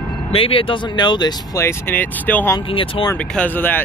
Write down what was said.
Maybe it doesn't know this place and it's still honking its horn because of that.